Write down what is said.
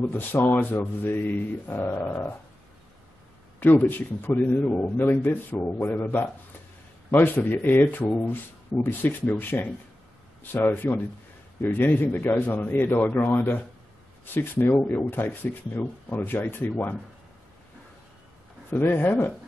The size of the drill bits you can put in it, or milling bits or whatever, but most of your air tools will be 6mm shank. So if you want to use anything that goes on an air die grinder, 6mm, it will take 6mm on a JT1. So there you have it.